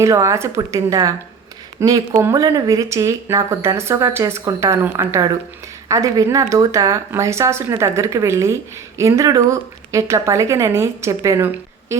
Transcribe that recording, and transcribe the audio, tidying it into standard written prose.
నీలో ఆశ పుట్టిందా? నీ కొమ్ములను విరిచి నాకు ధనస్సుగా చేసుకుంటాను అంటాడు. అది విన్న దూత మహిషాసురుని దగ్గరికి వెళ్ళి ఇంద్రుడు ఇట్లా పలికినని చెప్పాను.